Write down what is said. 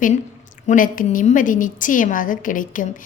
பின் உனக்கு நிம்மதி நிச்சயமாக கிடைக்கும்.